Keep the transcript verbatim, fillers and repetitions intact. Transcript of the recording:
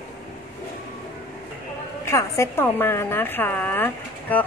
ค่ะเซตต่อมานะคะก็